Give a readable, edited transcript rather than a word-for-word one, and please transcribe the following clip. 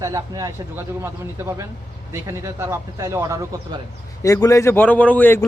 চাইলে আপনি এসে যোগাযোগের মাধ্যমে নিতে পারবেন, দেখে নিতে তারপর আপনি চাইলে অর্ডারও করতে পারেন। এগুলো এই যে বড় বড় এগুলো।